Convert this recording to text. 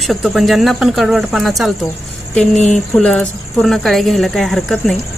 शकतो, पण ज्यांना पण कडवटपणा चालतो त्यांनी फुलं पूर्ण कळ्या घ्यायला काही हरकत नाही.